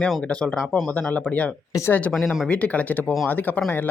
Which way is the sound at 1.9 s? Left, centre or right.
Left.